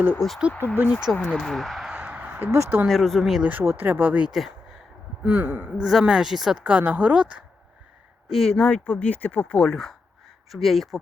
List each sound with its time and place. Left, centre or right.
0.2 s speech: centre
1.1 s speech: left
1.4 s speech: centre
1.9 s a sound: centre
2.5 s speech: right
2.8 s speech: centre
3.6 s speech: right
4.3 s a sound: centre
5.2 s speech: centre
5.7 s speech: centre
8.4 s speech: centre
9.6 s speech: centre